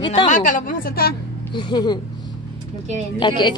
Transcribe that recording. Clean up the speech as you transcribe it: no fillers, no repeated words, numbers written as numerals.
En la hamaca lo vamos a sentar. Aquí.